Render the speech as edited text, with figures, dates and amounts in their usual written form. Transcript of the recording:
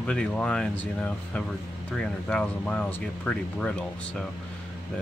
Bitty lines, you know, over 300,000 miles get pretty brittle, so.